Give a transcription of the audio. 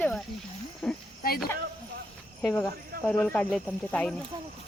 हे बघा, परवल काढलेत आमच्या ताईने.